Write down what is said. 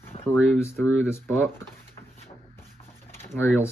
Peruse through this book, where you'll